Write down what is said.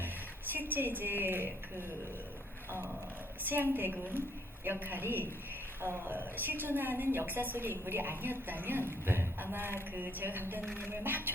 실제 이제 수양대군 역할이 실존하는 역사 속의 인물이 아니었다면 네. 아마 그 제가 감독님을 막.